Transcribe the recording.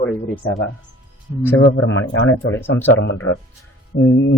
தோலை உரித்தவர் சிவபெருமான் யானை தோலை சம்சாரம் பண்றார்.